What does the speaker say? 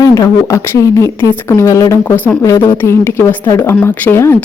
రావు అక్షయ్ని తీసుకుని వెళ్ళడం కోసం వేదవతి ఇంటికి వస్తాడు. అమ్మ అక్షయ అని.